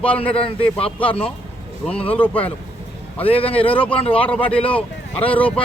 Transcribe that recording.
రూపాయలు ఉండేటువంటి పాప్కార్న్ 200 రూపాయలు. అదేవిధంగా 20 రూపాయలు వాటర్ బాటిల్ 60 రూపాయలు.